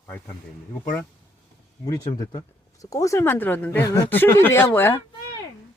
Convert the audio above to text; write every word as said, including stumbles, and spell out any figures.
바위탄 돼 있네. 이거 봐라. 무늬처럼 됐다. 꽃을 만들었는데 뭐 튤립이야 뭐야?